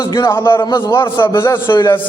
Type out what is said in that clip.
Günahlarımız varsa bize söylesin.